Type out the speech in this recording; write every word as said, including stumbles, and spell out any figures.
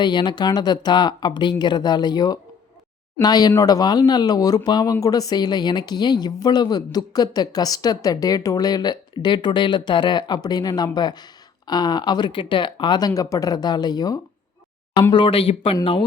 எனக்கானதை தா அப்படிங்கிறதாலையோ, நான் என்னோடய வாழ்நாளில் ஒரு பாவம் கூட செய்யலை, எனக்கு ஏன் இவ்வளவு துக்கத்தை கஷ்டத்தை டே டுடேல டே டுடேல தர அப்படின்னு நம்ம அவர்கிட்ட ஆதங்கப்படுறதாலையோ, நம்மளோட இப்போ நவ்.